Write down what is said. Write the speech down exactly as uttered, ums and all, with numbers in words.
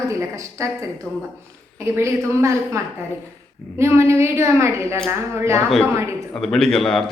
ಆಗುದಿಲ್ಲ, ಕಷ್ಟ ಆಗ್ತದೆ ತುಂಬ. ಹಾಗೆ ಬೆಳಿಗ್ಗೆ ತುಂಬ ಹೆಲ್ಪ್ ಮಾಡ್ತಾರೆ. ನೀವು ಮೊನ್ನೆ ವಿಡಿಯೋ ಮಾಡಲಿಲ್ಲಲ್ಲ, ಒಳ್ಳೆ ಆಪ ಮಾಡಿದ್ರು. ಅದು ಬೆಳಿಗ್ಗೆ ಎಲ್ಲ.